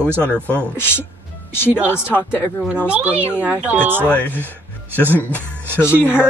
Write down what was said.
Always on her phone. She does talk to everyone else but me, I feel like. It's like she doesn't. She